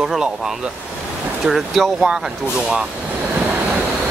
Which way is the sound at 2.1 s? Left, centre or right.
Centre.